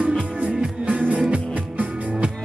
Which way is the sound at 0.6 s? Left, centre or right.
Right.